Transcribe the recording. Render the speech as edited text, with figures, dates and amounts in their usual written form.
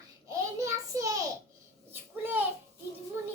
এনে আসে স্কুলে দিদিমণি।